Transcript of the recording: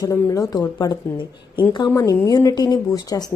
తోడ్పడుతుంది. ఇంకా మన ఇమ్యూనిటీని బూస్ట్ చేస్తుంది.